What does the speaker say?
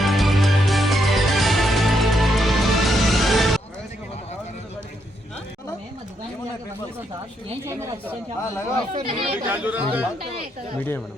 Media madam.